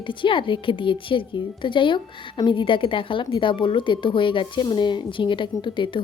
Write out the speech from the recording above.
কেটেছি আর রেখে দিয়েছি আর কি। তো যাই হোক, আমি দিদাকে দেখালাম, দিদা বললো তেতো হয়ে গেছে, মানে ঝিঙেটা কিন্তু তেতো।